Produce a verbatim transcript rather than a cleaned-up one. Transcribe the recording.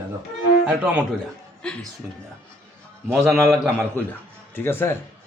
আর tomato এটা, বিসমিল্লাহ। মজা না লাগলে আমার কইবা, ঠিক আছে?